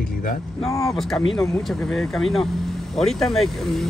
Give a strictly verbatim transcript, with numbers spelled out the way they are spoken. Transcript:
No, pues camino mucho, que me camino. Ahorita me,